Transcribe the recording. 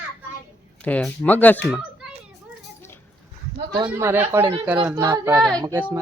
તે મગજમાં ફોનમાં રેકોર્ડિંગ કરવા ના પડે, મગજમાં.